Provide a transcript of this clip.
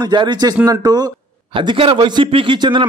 జారీ చేసిందంటూ అధికార వైసీపీకి చెందిన